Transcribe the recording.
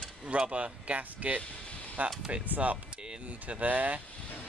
Rubber gasket that fits up into there.